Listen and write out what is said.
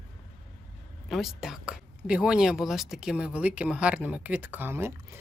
Ось так. Бігонія була з такими великими гарними квітками.